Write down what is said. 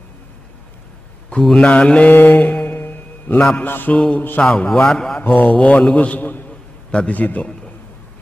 Gunane nafsu, syahwat, hawa niku dadi situ.